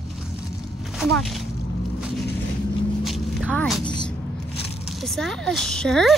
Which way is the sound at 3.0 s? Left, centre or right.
Centre.